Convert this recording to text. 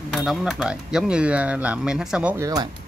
Đóng nắp lại giống như làm men H61 vậy các bạn.